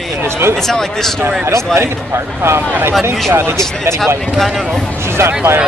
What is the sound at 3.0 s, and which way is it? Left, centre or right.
Speech, right.